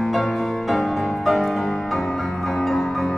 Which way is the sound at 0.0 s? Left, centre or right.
Centre.